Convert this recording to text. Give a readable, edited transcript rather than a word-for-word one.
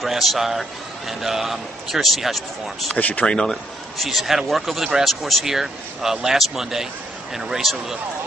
Grass sire, and I'm curious to see how she performs. Has she trained on it? She's had a work over the grass course here last Monday and a race over the